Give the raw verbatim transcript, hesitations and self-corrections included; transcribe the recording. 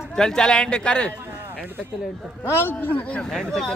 चल चल एंड कर, एंड तक चल, एंड तक, एंड तक।